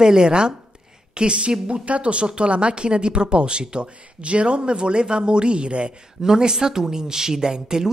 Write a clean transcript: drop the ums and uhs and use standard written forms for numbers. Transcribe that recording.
Rivelerà che si è buttato sotto la macchina di proposito. Jerome voleva morire, non è stato un incidente, lui.